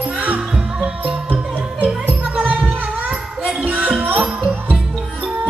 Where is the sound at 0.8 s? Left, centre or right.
Right.